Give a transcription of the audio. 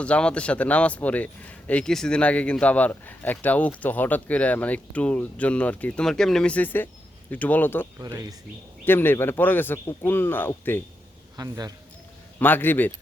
জামাতের সাথে নামাজ পড়ে। এই কিছুদিন আগে কিন্তু আবার একটা উক্ত হঠাৎ করে মানে একটু জন্য আর কি, তোমার কেমনে মিস হয়েছে একটু বলো তো? পরে গেছি। কেমনে মানে পরে গেছে কোন উক্তে? হান্দার। মাগরিবের।